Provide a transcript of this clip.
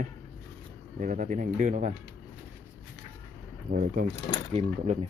Đây là ta tiến hành đưa nó vào. Rồi để kìm cộng lực này.